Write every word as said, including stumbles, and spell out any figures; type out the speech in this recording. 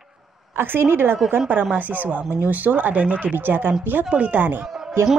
Aksi ini dilakukan para mahasiswa menyusul adanya kebijakan pihak Politani yang